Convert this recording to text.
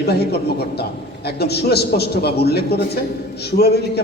নির্বাহী কর্মকর্তা একদম সুস্পষ্টভাবে উল্লেখ করেছে। সুবাবিলকে।